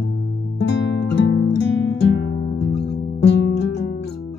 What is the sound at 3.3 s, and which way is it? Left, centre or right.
Music, left.